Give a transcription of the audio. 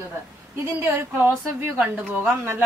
ഇതിന്റെ ഒരു close view കണ്ടുപോകാം. നല്ല